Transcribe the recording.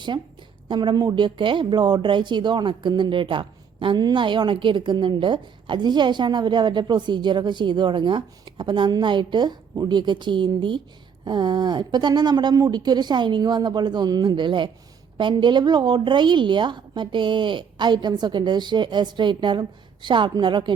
നമ്മുടെ മുടിയൊക്കെ blow dry ചെയ്ത് ഉണക്കുന്നുണ്ട് കേട്ടോ. നന്നായി ഉണക്കിയെടുക്കുന്നുണ്ട്. അതിനുശേഷമാണ് അവർ അവരുടെ പ്രൊസീജിയറൊക്കെ ചെയ്ത് തുടങ്ങുക. അപ്പോൾ നന്നായിട്ട് മുടിയൊക്കെ ചീന്തി ഇപ്പം തന്നെ നമ്മുടെ മുടിക്കൊരു ഷൈനിങ് വന്ന പോലെ തോന്നുന്നുണ്ട് അല്ലേ. അപ്പം എന്റെ കയ്യിൽ ബ്ലോ ഡ്രൈ ഇല്ല, മറ്റേ ഐറ്റംസൊക്കെ ഉണ്ട്, സ്ട്രൈറ്റ്നറും ഷാർപ്പനറൊക്കെ.